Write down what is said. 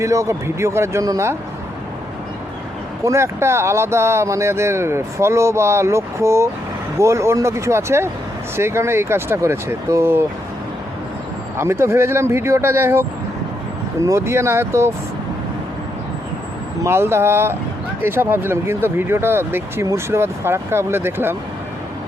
ওকে video করার জন্য না, কোনো একটা আলাদা মানে এদের ফলো বা লক্ষ্য গোল অন্য কিছু আছে, সেই কারণে এই কাজটা করেছে। তো আমি তো ভেবেছিলাম ভিডিওটা যাই হোক নদিয়া না হয়তো মালদাহা এসব ভাবছিলাম, কিন্তু ভিডিওটা দেখছি মুর্শিদাবাদ ফারাক্কা বলে দেখলাম।